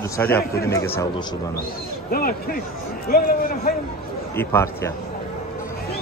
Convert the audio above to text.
270 мега савдо шудана. И партия.